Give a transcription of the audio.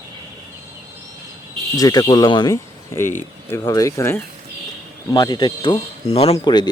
যেটা করলাম আমি এভাবে এখানে মাটিটা একটু নরম করে।